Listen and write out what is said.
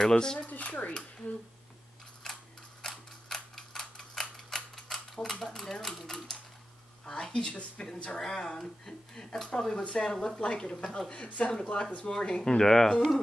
Trailers. Turn it to straight. Hold the button down, maybe. Ah, he just spins around. That's probably what Santa looked like at about 7 o'clock this morning. Yeah.